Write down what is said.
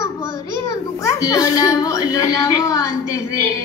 Podrido en tu casa. Lo lavó antes de.